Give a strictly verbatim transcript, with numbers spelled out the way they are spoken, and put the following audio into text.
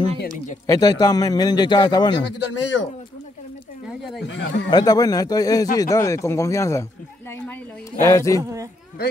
Esta está miel inyectada, está buena. Esta está buena, esta es sí, dale, con confianza. Eh, sí.